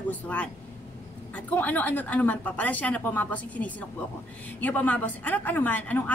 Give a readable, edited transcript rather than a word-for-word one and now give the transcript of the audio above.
Nagustuhan. At kung ano-ano man pa, pala siya na po mga bossing, sinisinok po ako. Ngayon po mga bossing, ano't ano man, anong